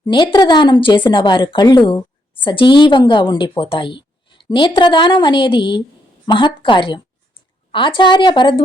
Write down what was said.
నేత్రదానం చేసిన వారి కళ్ళు సజీవంగా ఉండిపోతాయి. నేత్రదానం అనేది మహత్కార్యం. ఆచార్య.